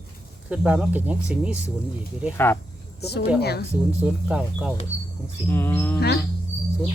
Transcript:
คิดว่ามันก็ยังสิมีศูนย์อีกอยู่เด้ ครับ คือมันจะออก0 0 9 9จังซี่ อืม ฮะ 0